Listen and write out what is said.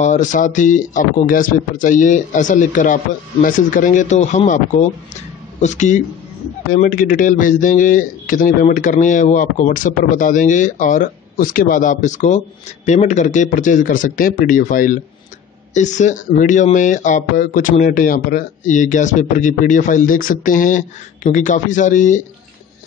और साथ ही आपको गैस पेपर चाहिए, ऐसा लिखकर आप मैसेज करेंगे तो हम आपको उसकी पेमेंट की डिटेल भेज देंगे। कितनी पेमेंट करनी है वो आपको व्हाट्सएप पर बता देंगे और उसके बाद आप इसको पेमेंट करके परचेज़ कर सकते हैं PDF file. इस वीडियो में आप कुछ मिनट यहाँ पर ये गैस पेपर की PDF file देख सकते हैं, क्योंकि काफ़ी सारी।